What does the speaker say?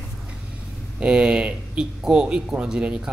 一個一個の事例に関